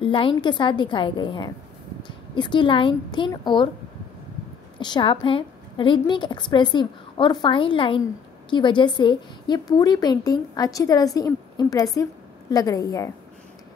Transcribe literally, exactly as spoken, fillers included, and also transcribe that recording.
Line के साथ दिखाए गए हैं। इसकी लाइन थिन और शार्प है। रिदमिक, एक्सप्रेसिव और फाइन लाइन की वजह से ये पूरी पेंटिंग अच्छी तरह से इम्प्रेसिव लग रही है।